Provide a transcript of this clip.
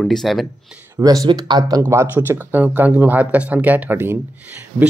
27। वैश्विक आतंकवाद सूचकांक में भारत का स्थान क्या है? 13।